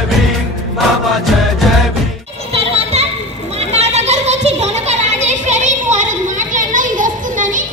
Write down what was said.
తర్వాత నా దగ్గరకు వచ్చి డొనక రాజేశ్వరి, నువ్వు ఆ రోజు మాట్లాడినావు ఇది వస్తుందని.